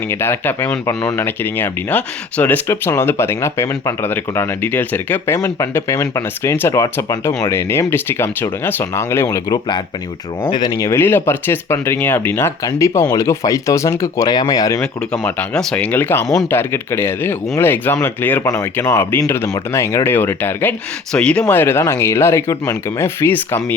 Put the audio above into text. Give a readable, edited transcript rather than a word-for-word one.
நீங்கள் டேரெக்டாக பேமெண்ட் பண்ணணும்னு நினைக்கிறீங்க அப்படின்னா, ஸோ டிஸ்கிரிப்ஷனில் வந்து பார்த்தீங்கன்னா பேமெண்ட் பண்ணுறதுக்கு உண்டான டீட்டெயில்ஸ் இருக்குது. பேமெண்ட் பண்ணிட்டு, பேமெண்ட் பண்ண ஸ்க்ரீன்ஷாட் வாட்ஸ்அப் பண்ணிட்டு உங்களுடைய நேம், டிஸ்ட்ரிக் அனுப்பிச்சு விடுங்க. ஸோ நாங்களே உங்களை குரூப்பில் ஆட் பண்ணி விட்டுருவோம். இதை நீங்கள் வெளியில் பர்ச்சேஸ் பண்ணுறீங்க அப்படின்னா கண்டிப்பாக உங்களுக்கு 5000க்கு குறையாம யாருமே கொடுக்க மாட்டாங்க. ஸோ எங்களுக்கு அமௌண்ட் டார்கெட் கிடையாது. உங்களை எக்ஸாமில் கிளியர் பண்ண வைக்கணும் அப்படின்றது மட்டும்தான் எங்களுடைய ஒரு டார்கெட். ஸோ இது மாதிரி தான் நாங்கள் எல்லா ரெக்ரூட்மெண்ட்டுக்குமே ஃபீஸ் கம்மி.